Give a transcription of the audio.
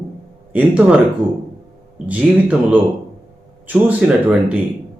ఇంతవరకు జీవితంలో చూసినటువంటి